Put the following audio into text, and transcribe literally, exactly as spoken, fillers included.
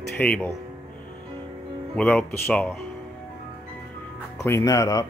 Table without the saw. Clean that up.